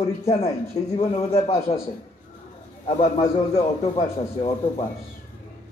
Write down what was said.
পরীক্ষা নাই, সেই জীবনে বোধহয় পাশ আছে। আবার মাঝে মাঝে অটো পাস আছে, অটো পাস।